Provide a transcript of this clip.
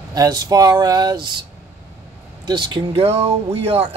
As far as this can go, we are